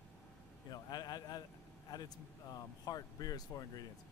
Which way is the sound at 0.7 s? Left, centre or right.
Left.